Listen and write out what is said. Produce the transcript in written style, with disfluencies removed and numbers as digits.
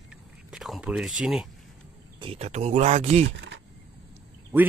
Kita kumpulin di sini. Kita tunggu lagi. Wih,